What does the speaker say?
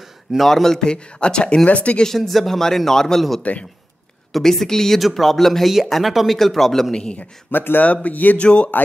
Normal थे। अच्छा, investigation जब हमारे नॉर्मल होते हैं तो बेसिकली ये जो प्रॉब्लम है ये एनाटॉमिकल प्रॉब्लम नहीं है, मतलब ये जो